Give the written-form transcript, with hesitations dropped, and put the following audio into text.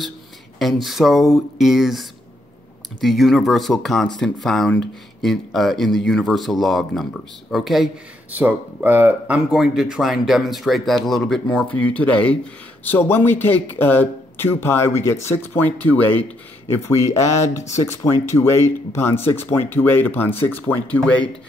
And so is the universal constant found in the universal law of numbers. Okay, so I'm going to try and demonstrate that a little bit more for you today. So when we take 2 pi, we get 6.28. If we add 6.28 upon 6.28 upon 6.28,